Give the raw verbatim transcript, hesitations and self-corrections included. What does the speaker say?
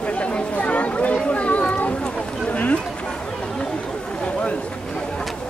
Hmm?